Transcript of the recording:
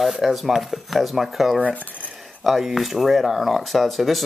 As my colorant, I used red iron oxide. So this